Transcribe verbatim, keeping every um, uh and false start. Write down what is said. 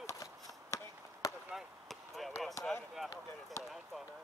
That's nine. Yeah, we have seven. Yeah. Okay, okay, nine five.